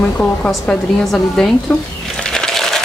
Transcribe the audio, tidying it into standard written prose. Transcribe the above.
Mãe colocou as pedrinhas ali dentro.